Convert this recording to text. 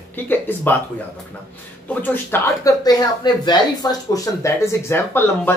ठीक है, इस बात को याद रखना। तो बच्चों स्टार्ट करते हैं अपने very first question, that is example number।